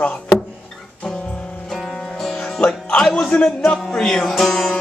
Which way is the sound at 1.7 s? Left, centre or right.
Centre.